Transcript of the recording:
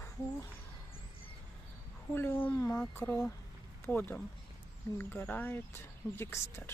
Хуліум макроподум. Грайт Дікстер.